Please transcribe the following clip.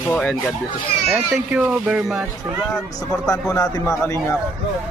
Po and God bless us all. Ayan, thank you very much. Thank you. Supportan po natin, mga kalingap.